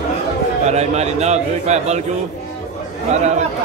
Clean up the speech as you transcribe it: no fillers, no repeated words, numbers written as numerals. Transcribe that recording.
Para aí, Marinaldo, viu? Vai a bola que o Pará.